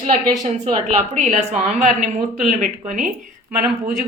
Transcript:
Occasions అట్లా అప్పుడు ఇలా స్వామివారిని మూర్తుల్ని పెట్టుకొని మనం పూజ.